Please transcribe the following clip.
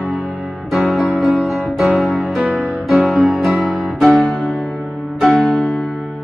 (no speech)